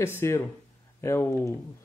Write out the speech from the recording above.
Terceiro é o